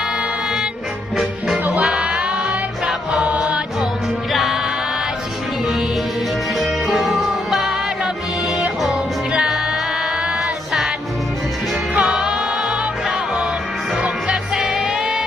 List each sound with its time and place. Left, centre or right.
1.1 s music: centre
1.8 s music: centre
4.3 s music: centre
6.6 s music: centre
11.9 s music: centre
14.5 s music: centre